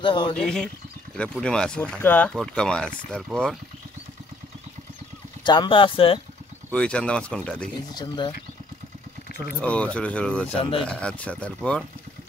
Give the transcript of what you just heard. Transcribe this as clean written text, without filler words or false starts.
এটা পুঁটি মাছ, পটকা মাছ। তারপর চান্দা আছে। ওই চান্দা মাছ কোনটা দেখি? চান্দা। ও ছোট ছোট চান্দা। আচ্ছা, তারপর?